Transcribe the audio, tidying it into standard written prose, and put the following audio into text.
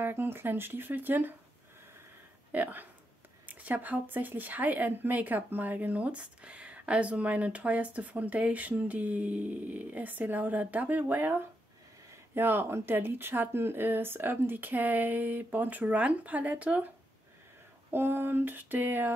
Kleine Stiefelchen. Ja. Ich habe hauptsächlich High-End Make-up mal genutzt. Also meine teuerste Foundation, die Estée Lauder Double Wear. Ja, und der Lidschatten ist Urban Decay Born to Run Palette. Und der